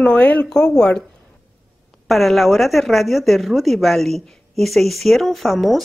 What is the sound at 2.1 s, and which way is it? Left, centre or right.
A woman's voice, centre.